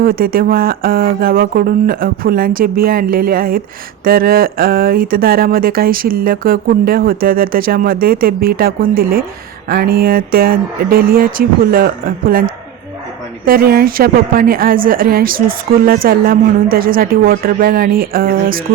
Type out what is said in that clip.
होते तेव्हा गावाकडून फुलांचे बी आणलेले आहेत. तर इथं दारामध्ये काही शिल्लक कुंड्या होत्या, तर त्याच्यामध्ये ते बी टाकून दिले आणि त्या डेलियाची फुलां. तर रियांशच्या पप्पाने आज रियांश स्कूलला चालला म्हणून त्याच्यासाठी वॉटर बॅग आणि स्कूल.